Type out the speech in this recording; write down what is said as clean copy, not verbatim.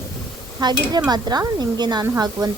ಹಾಗಿದ್ರೆ ಮಾತ್ರ ನಿಮಗೆ ನಾನು ಹಾಕುವಂಥ.